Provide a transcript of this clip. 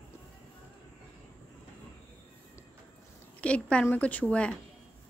कि एक पैर में कुछ हुआ है।